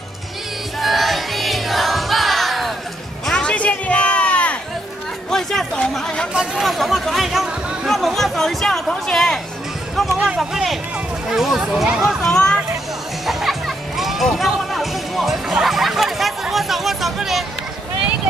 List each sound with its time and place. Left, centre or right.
0.7 s music: centre
3.3 s a sound: centre
5.3 s chatter: centre
6.3 s speech: centre
10.1 s speech: centre
13.3 s music: centre